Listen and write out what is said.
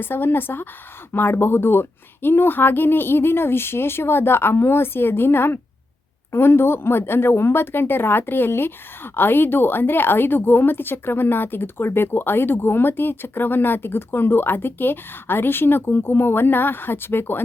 ಕೆಲಸವನ್ನು ಸಹ ಮಾಡಬಹುದು. ಇನ್ನು ಹಾಗೆಯೇ ಈ ದಿನ ವಿಶೇಷವಾದ ಅಮಾವಾಸ್ಯೆಯ ದಿನ ಒಂದು ಅಂದರೆ 9 ಗಂಟೆ ರಾತ್ರಿಯಲ್ಲಿ 5 ಅಂದರೆ 5 ಗೋಮತಿ ಚಕ್ರವನ್ನು ತೆಗೆದುಕೊಳ್ಬೇಕು. 5 ಗೋಮತಿ ಚಕ್ರವನ್ನು ತೆಗೆದುಕೊಂಡು ಅದಕ್ಕೆ ಅರಿಶಿನ ಕುಂಕುಮವನ್ನು ಹಚ್ಚಬೇಕು.